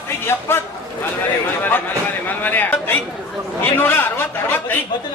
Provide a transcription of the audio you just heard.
70, 260, 65.